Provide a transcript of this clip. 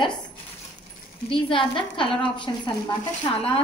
These are the colour options అన్నమాట. చాలా.